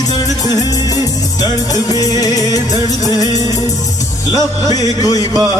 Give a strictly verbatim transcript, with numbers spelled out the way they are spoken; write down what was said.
दर्द है, दर्द बेदर्द है, लब पे कोई बात।